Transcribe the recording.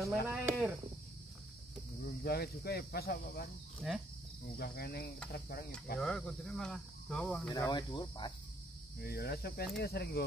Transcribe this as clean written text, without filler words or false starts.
Main air. Munggah juga ya pas apa, Pan? Eh? Munggah kene truk bareng ya pas. Ya kudune malah dawa. Nek wong dhuwur pas. Iya lah, sopen iki sering.